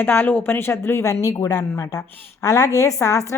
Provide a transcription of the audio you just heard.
వేదాలు, ఉపనిషత్తులు ఇవన్నీ కూడా అన్నమాట. అలాగే శాస్త్ర.